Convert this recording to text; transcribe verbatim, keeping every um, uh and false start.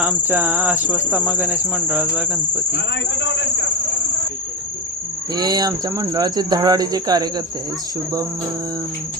आमच्या अश्वत्थामा गणेश मंडळाचा गणपती. हे आमच्या मंडळाचे धडाडीचे कार्यकर्ते आहेत शुभम.